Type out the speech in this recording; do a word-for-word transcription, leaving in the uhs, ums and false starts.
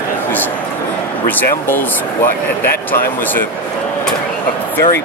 This resembles what at that time was a, a very